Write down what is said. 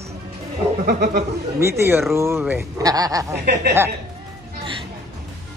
Mi tío Rubén.